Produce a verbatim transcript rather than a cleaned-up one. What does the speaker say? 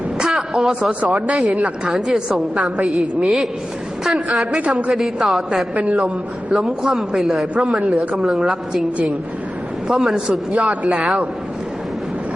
ถ้าอสสได้เห็นหลักฐานที่จะส่งตามไปอีกนี้ ท่านอาจไม่ทำคดีต่อแต่เป็นลมล้มคว่ำไปเลย เพราะมันเหลือกำลังรับจริงๆ เพราะมันสุดยอดแล้ว